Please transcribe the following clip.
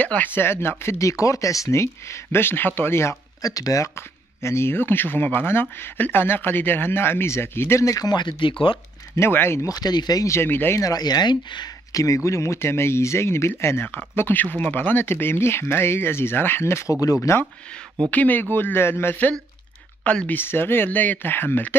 راح تساعدنا في الديكور تاع السني باش نحطوا عليها اطباق. يعني دوك نشوفوا مع بعضنا الأناقة اللي دارها لنا عمي زكي. درنا لكم واحد الديكور نوعين مختلفين جميلين رائعين كما يقولوا متميزين بالاناقه. دوك نشوفوا مع بعضنا، تبعي مليح معايا العزيزة، راح نفخوا قلوبنا، وكما يقول المثل قلبي الصغير لا يتحمل.